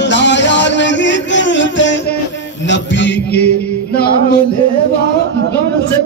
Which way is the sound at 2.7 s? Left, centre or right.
Left.